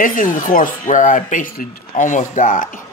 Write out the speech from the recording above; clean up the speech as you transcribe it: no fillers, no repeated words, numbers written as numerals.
This is the course where I basically almost die.